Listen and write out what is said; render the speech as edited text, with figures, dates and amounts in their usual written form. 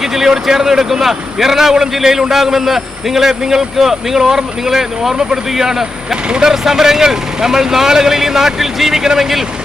ജില്ലയോട് ചേർന്ന് കിടക്കുന്ന എറണാകുളം ജില്ലയിൽ ഉണ്ടാകുമെന്ന് നിങ്ങളെ ഓർമ്മപ്പെടുത്തുകയാണ്. തുടർ സമരങ്ങൾ നമ്മൾ നാളുകളിൽ ഈ നാട്ടിൽ ജീവിക്കണമെങ്കിൽ.